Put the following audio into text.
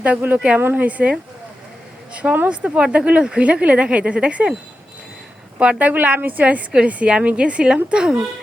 পর্দাগুলো কেমন হয়েছে, সমস্ত পর্দাগুলো খুলে খুলে দেখাইতেছে, দেখছেন? পর্দাগুলো আমি চয়েস করেছি, আমি গেছিলাম তো।